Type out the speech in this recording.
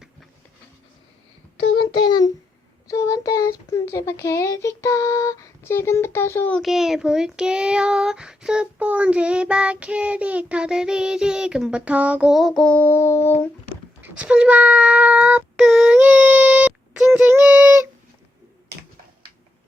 두 번째는 스폰지밥 캐릭터 지금부터 소개해 볼게요. 스폰지밥 캐릭터들이 지금부터 go go. 스폰지밥, 뚱이, 징징이.